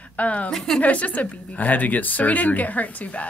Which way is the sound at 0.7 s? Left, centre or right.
Left.